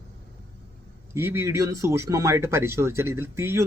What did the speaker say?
ഈ വീഡിയോ ഒന്ന് സൂക്ഷ്മമായിട്ട് പരിശോധിച്ചാൽ ഇതിൽ തീയൊന്നും